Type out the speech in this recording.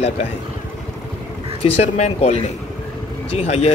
इलाका है, fisherman colony. जी हाँ, यह।